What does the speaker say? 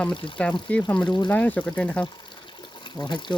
มาติดตามคลิปมาดูไลฟ์สดกันด้วยนะครับ ขอให้โช